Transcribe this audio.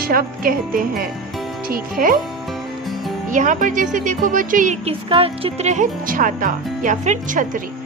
शब्द कहते हैं। ठीक है, यहाँ पर जैसे देखो बच्चों, ये किसका चित्र है? छाता या फिर छतरी।